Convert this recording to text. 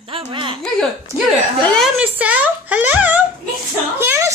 All right. Hello, Miss So. Hello. Miss So.